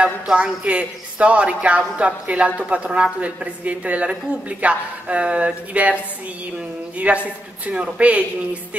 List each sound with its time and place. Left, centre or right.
0.0 s speech: right
7.0 s a man's voice: right